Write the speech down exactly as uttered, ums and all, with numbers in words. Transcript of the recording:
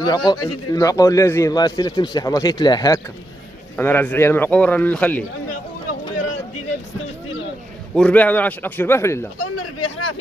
المعقول المعقول لازم الله يستر تمسح والله شي تلاح هكا. أنا راه عز عليا المعقول راه نخليه. المعقول أخويا راه دينا ب ستة وستين. والرباح ما عرفتش عطاكش رباح ولا لا؟ عطونا الربيح راه.